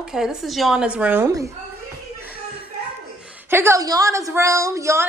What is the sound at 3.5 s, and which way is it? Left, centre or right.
A woman's voice, centre.